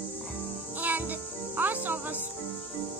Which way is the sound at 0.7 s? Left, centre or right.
Right.